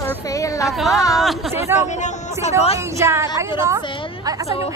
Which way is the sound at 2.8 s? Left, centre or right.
Centre.